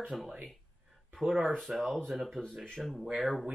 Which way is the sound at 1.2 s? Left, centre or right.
Centre.